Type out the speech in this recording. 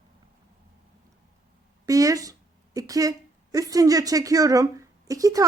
1, 2, 3 zincir çekiyorum. 2 tane.